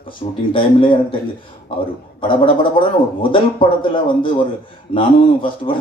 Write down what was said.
Shooting டைம்லேயே எனக்கு தெரிஞ்சு அவர் பட பட பட படன்னு ஒரு முதல் படத்தில் வந்து ஒரு நானும் ஃபஸ்ட்டு படம்.